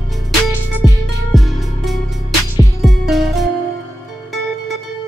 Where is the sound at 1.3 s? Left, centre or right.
Centre.